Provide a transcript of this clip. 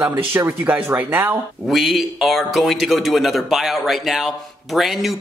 I'm going to share with you guys right now. We are going to go do another buyout right now. Brand new